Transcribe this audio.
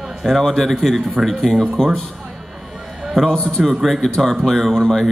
And I want to dedicate it to Freddie King, of course, but also to a great guitar player, one of my